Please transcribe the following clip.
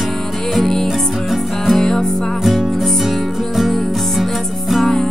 Headed east where I felt your fire and a sweet release. There's a fire.